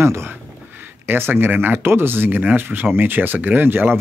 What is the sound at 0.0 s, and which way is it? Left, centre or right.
Speech, right.